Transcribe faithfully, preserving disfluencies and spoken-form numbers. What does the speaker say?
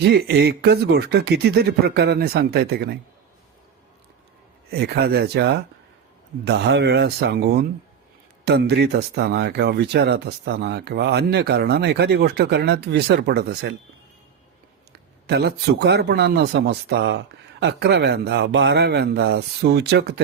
ही एकच गोष्ट कितीतरी प्रकाराने सांगता येते की नाही? एखाद्याच्या दहा वेळा सांगून तंद्रीत असताना किंवा विचारात असताना किंवा अन्य कारणानं एखादी गोष्ट करण्यात विसर पडत असेल, त्याला चुकारपणा न समजता अकराव्यांदा, बाराव्यांदा सूचक.